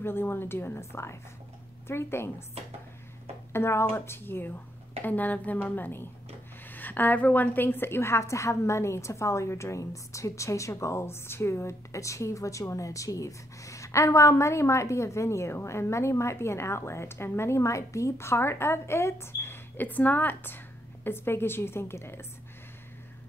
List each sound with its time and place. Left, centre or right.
0.0 s a woman's voice: left
3.5 s a woman's voice: left